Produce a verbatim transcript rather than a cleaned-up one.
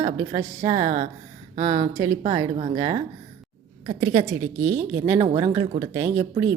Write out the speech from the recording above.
அப்படி ஃப்ரெஷ்ஷாக செழிப்பாக ஆயிடுவாங்க. கத்திரிக்காய் செடிக்கு என்னென்ன உரங்கள் கொடுத்தேன், எப்படி.